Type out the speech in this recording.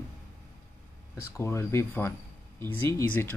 The score will be 1. Easy, easy to